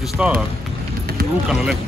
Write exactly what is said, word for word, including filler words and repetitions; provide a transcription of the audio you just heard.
Til staðar í Lúgano leiknum.